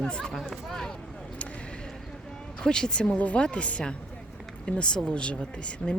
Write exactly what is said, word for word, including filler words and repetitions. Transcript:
Хочеться милуватися і насолоджуватись. Не.